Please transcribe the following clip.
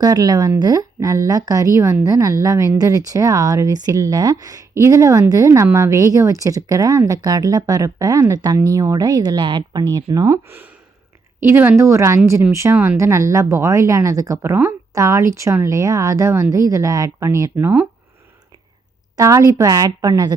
குக்கரில் வந்து நல்லா கறி வந்து நல்லா வெந்துருச்சு 6 விசிலில். இதில் வந்து நம்ம வேக வச்சுருக்கிற அந்த கடலை பருப்பை அந்த தண்ணியோடு இதில் ஆட் பண்ணிடணும். இது வந்து ஒரு 5 நிமிஷம் வந்து நல்லா பாயில் ஆனதுக்கப்புறம் தாளிச்சோம் இல்லையா, அதை வந்து இதில் ஆட் பண்ணிடணும். தாளிப்பு ஆட் பண்ணதுக்கு.